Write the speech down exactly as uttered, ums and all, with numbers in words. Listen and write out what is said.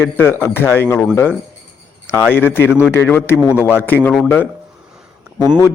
എട്ട് അധ്യായങ്ങളുണ്ട്. ആയിരത്തി ഇരുന്നൂറ്റി എഴുപത്തി മൂന്ന് വാക്യങ്ങളുണ്ട്. മുന്നൂറ്റി.